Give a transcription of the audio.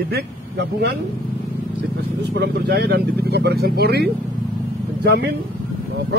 Penyidik gabungan Ditreskrimsus Polda Metro Jaya dan Dittipikor Bareskrim Polri menjamin bahwa